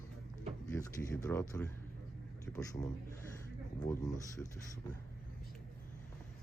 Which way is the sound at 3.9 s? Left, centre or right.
Centre.